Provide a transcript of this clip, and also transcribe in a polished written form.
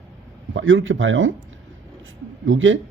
이렇게 봐요. 요게.